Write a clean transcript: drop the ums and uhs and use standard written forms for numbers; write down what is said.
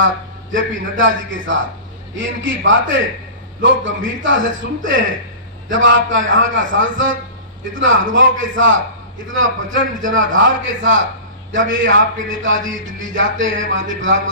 JP Nadda ji के साथ। इनकी बातें लोग गंभीरता से सुनते हैं। जब आपका यहाँ का सांसद इतना अनुभव के साथ, इतना प्रचंड जनाधार के साथ, जब ये आपके नेताजी दिल्ली जाते हैं, माननीय प्रधानमंत्री।